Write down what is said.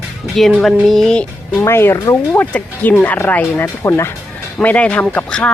เย็นวันนี้ไม่รู้ว่าจะกินอะไรนะทุกคนนะ ไม่ได้ทำกับข้าว